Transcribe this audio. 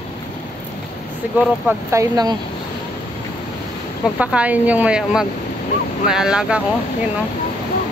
Siguro pag time ng magpakain yung may alaga, oh, yun oh.